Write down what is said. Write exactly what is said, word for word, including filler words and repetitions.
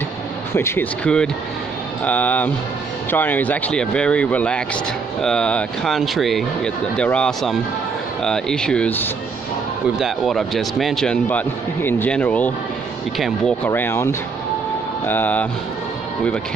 which is good. Um, China is actually a very relaxed uh, country. It, there are some uh, issues with that, what I've just mentioned, but in general, you can walk around uh, with a